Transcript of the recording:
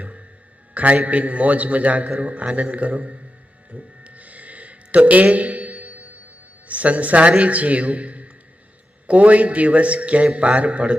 ખાઈ પીને મોજ મજા કરો, આનંદ કરો. તો એ સંસારી જીવ કોઈ દિવસ ક્યાંય પાર પડતો.